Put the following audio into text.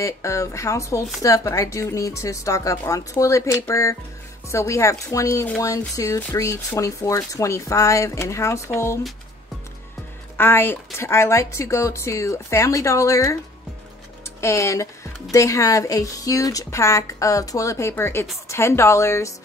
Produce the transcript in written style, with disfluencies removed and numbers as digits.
Of household stuff, but I do need to stock up on toilet paper. So we have 20, 1, 2, 3, 24, 25 in household. I like to go to Family Dollar, and they have a huge pack of toilet paper. It's $10.